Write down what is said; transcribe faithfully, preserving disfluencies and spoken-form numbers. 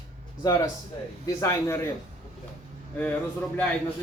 Зараз дизайнери е, розробляють.